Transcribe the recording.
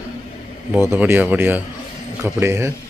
बहुत बढ़िया बढ़िया कपड़े हैं।